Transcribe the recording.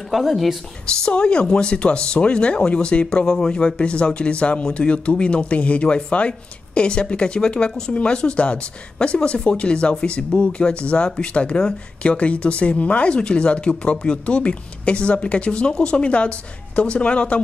Por causa disso. Só em algumas situações, né, onde você provavelmente vai precisar utilizar muito o YouTube e não tem rede Wi-Fi, esse aplicativo é que vai consumir mais os dados. Mas se você for utilizar o Facebook, o WhatsApp, o Instagram, que eu acredito ser mais utilizado que o próprio YouTube, esses aplicativos não consomem dados, então você não vai notar.